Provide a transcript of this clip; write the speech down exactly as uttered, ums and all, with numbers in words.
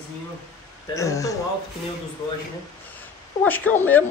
Até não tão alto que nem o dos Dodge, né? Eu acho que é o mesmo.